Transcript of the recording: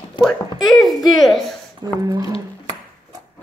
What is this?